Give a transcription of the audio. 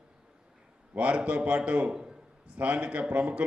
వారితో పాటు స్థానిక ప్రముఖులు.